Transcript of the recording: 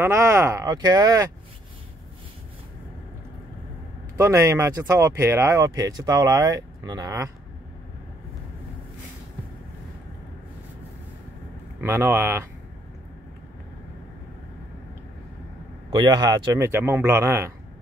No na, ok. Tuab neeg mas tsis txhob ua phem lawm, ua phem tsis tau lawm no na. Mas no kuv yuav has rau mej cov Moob Nplog na.